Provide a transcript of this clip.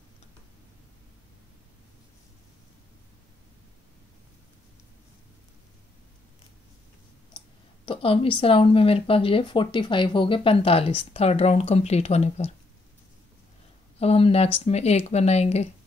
तो अब इस राउंड में मेरे पास ये 45 हो गए, 45 third round complete होने पर। अब हम नेक्स्ट में एक बनाएंगे।